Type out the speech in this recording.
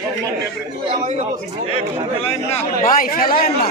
ভাই ফেলায়েন না।